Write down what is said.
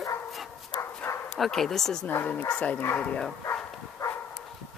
Okay, this is not an exciting video.